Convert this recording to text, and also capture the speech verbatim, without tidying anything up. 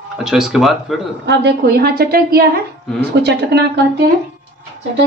अच्छा, इसके बाद फिर अब देखो यहाँ चटक गया है, इसको चटकना कहते हैं। चटक।